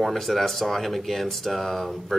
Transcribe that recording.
Performance that I saw him against.